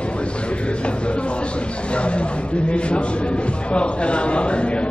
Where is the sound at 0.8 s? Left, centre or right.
Left.